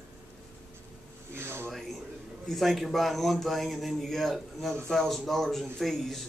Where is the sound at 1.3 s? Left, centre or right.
Right.